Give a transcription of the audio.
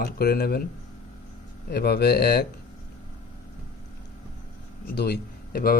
Mark করে নেবেন। এভাবে 1 2 এভাবে।